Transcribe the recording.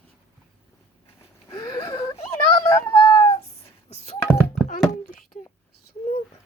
İnanılmaz. Suluk. Anam düştü. Suluk.